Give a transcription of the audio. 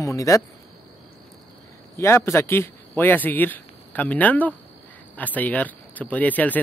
Comunidad. Ya pues aquí voy a seguir caminando hasta llegar, se podría decir, al centro.